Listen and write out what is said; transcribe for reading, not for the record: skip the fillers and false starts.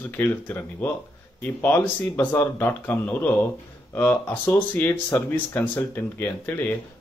ಕೇಳಿರ್ತೀರ ನೀವು. ಈ policybazaar.comನವರು associate service ಕನ್ಸಲ್ಟೆಂಟ್ಗೆ ಅಂತೇಳಿ.